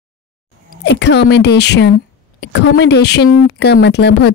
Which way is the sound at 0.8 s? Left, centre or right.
Left.